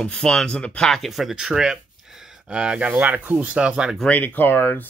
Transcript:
Some funds in the pocket for the trip. I got a lot of cool stuff, a lot of graded cards.